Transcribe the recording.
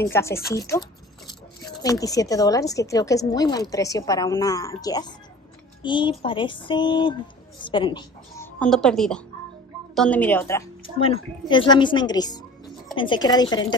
En cafecito, $27, que creo que es muy buen precio para una Guess. Y parece, espérenme, ando perdida. ¿Dónde miré otra? Bueno, es la misma en gris. Pensé que era diferente.